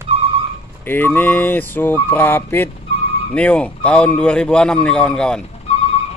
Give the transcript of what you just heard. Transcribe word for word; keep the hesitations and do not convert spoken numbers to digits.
Ini Supra Fit Neo tahun dua ribu enam nih kawan-kawan.